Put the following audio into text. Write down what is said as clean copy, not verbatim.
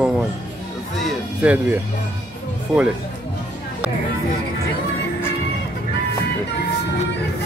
Man. You see it? Said way. Fully.